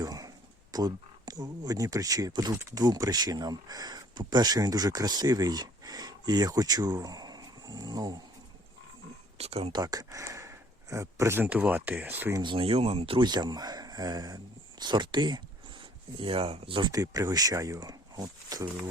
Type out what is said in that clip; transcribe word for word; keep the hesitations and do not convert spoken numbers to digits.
По одній причині, по двом причинам. По-перше, він дуже красивий, і я хочу, ну, скажімо так, презентувати своїм знайомим, друзям сорти. Я завжди пригощаю. От.